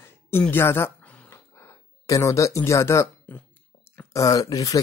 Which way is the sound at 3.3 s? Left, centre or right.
Centre.